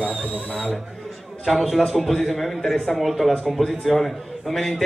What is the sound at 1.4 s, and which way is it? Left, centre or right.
A man's voice, centre.